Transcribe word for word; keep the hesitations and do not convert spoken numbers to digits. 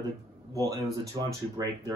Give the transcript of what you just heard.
Well, it was a two on two break. There.